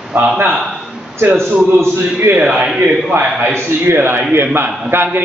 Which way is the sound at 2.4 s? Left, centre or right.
Right.